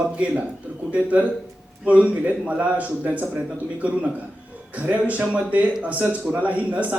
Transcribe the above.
गेला तर कुठे तर पळून गेलेत, मला शोधण्याचा प्रयत्न तुम्ही करू नका. खऱ्या आयुष्यामध्ये असंच कोणालाही न सांग.